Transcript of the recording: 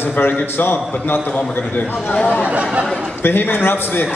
It's a very good song, but not the one we're going to do. Bohemian Rhapsody, a